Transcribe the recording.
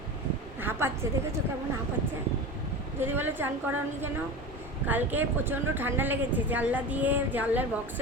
হাঁপাচ্ছে, দেখেছো কেমন হাঁপাচ্ছে? যদি বলে চান করাওনি কেন? কালকে প্রচণ্ড ঠান্ডা লেগেছে, জানলা দিয়ে, জানলার বক্সে।